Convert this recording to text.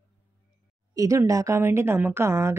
ഇതുണ്ടാക്കാൻ വേണ്ടി നമുക്ക് ആകെ